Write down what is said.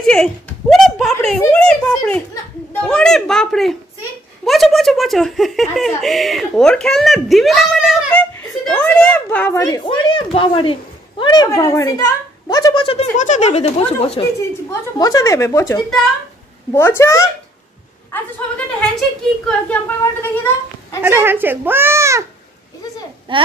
যে ওরে বাপরে, ওরে বাপরে, ওরে বাপরে, বসো বসো বসো। ওর খেলনা দিবি না মানে ওকে। ওরে বাবারে, ওরে বাবারে, ওরে বাবারে, বসো বসো, তুমি বসো, দেবে দে, বসো বসো বসো, দেবে, বসো বসো। আচ্ছা সবাইকে একটা হ্যান্ডশেক কি কেমন করে দেখিয়ে দাও। আরে হ্যান্ডশেক, বাহ এসেছে।